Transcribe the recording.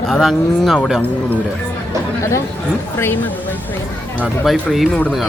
അതങ്ങ് അവിടെ, അങ്ങ് ദൂരെ. ആ, ദുബായ് ഫ്രെയിം ഇവിടുന്ന് കാണാം.